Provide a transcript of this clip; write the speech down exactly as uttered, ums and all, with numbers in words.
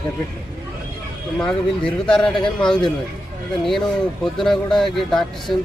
మాకు వీళ్ళు తిరుగుతారట కానీ మాకు తెలియదు. అయితే నేను పొద్దున కూడా ఈ డాక్టర్స్.